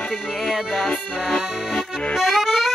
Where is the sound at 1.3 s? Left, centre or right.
Centre.